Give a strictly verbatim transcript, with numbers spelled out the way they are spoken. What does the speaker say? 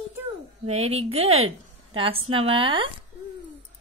Very good. రాస్తున్నావా?